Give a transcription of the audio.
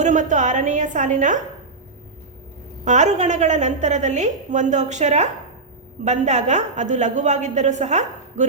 3 ಮತ್ತು 6ನೆಯ ಸಾಲಿನ 6 ಗಣಗಳ ನಂತರದಲ್ಲಿ ಒಂದು ಅಕ್ಷರ ಬಂದಾಗ ಅದು ಲಘುವಾಗಿದ್ದರೂ ಸಹ ಗುರು.